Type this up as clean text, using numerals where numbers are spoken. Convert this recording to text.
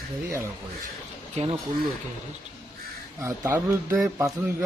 Allow করেছে। কেন করলো ওকে অ্যারেস্ট? আর তার বিরুদ্ধে প্রাথমিক।